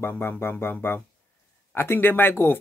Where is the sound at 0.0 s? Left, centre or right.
Left.